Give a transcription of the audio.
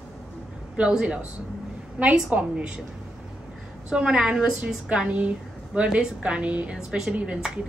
Blouse ఇలా వస్తుంది. Nice combination. So మన యానివర్సరీస్ కానీ, బర్త్డేస్ కానీ, స్పెషల్ ఈవెంట్స్కి.